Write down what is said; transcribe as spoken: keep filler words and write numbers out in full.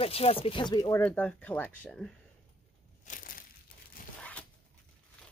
It to us because we ordered the collection.